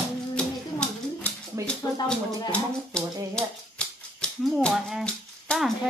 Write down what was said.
Muaj, tab ntshai.